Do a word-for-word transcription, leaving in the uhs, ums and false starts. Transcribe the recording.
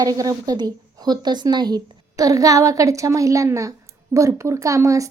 कार्यक्रम कधी होतच नाहीत. तर गावाकडच्या महिलांना भरपूर कामं असतात.